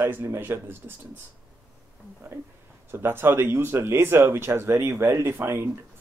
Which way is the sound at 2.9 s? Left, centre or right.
Right.